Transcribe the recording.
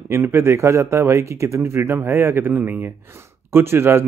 इन पे देखा जाता है भाई कि कितनी फ्रीडम है या कितनी नहीं है। कुछ।